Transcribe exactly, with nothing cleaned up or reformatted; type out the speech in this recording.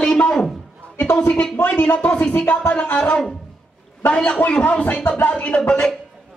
Limaw. Itong si Tikboy, di na to sisikatan ng araw. Dahil ako yuhaw sa entablado nagbalik.